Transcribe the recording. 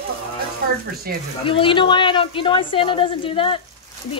That's hard for Santa to You know why I don't? You know why Santa doesn't do that? The